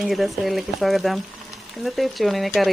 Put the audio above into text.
സംഗീത സൈഡിലേക്ക് സ്വാഗതം. ഇന്നത്തെ ഉച്ചയൂണിന് കറി.